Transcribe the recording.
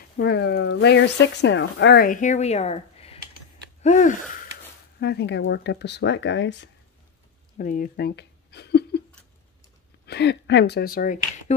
We're layer 6 now. All right, here we are. Whew. I think I worked up a sweat, guys. What do you think? I'm so sorry.